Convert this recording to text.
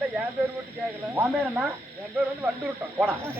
என் பேர் மட்டும் கேட்கல. உன் பேர் என்ன? என் பேர் வந்து வண்டுருட்டம். போடா.